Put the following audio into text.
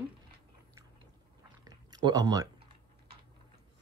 これ甘い。